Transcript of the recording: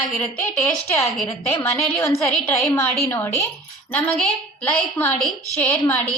ಆಗಿರುತ್ತೆ, ಟೇಸ್ಟಿ ಆಗಿರುತ್ತೆ. ಮನೆಯಲ್ಲಿ ಒಂದ್ಸರಿ ಟ್ರೈ ಮಾಡಿ ನೋಡಿ. ನಮಗೆ ಲೈಕ್ ಮಾಡಿ, ಶೇರ್ ಮಾಡಿ.